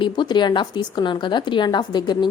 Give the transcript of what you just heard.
Deep 3.5 తీసుకున్నాను కదా, 3.5 దగ్గర నుంచి.